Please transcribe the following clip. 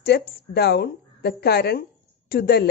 Steps down the current to the